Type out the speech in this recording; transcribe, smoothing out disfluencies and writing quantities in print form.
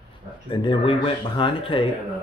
And then we went behind the tape.